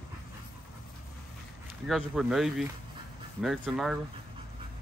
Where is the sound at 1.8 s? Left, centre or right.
Centre.